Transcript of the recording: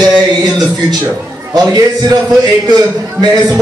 Day in the future. और ये सिर्फ एक महज।